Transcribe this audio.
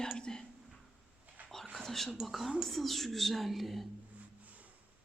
Yerde. Arkadaşlar, bakar mısınız şu güzelliğe?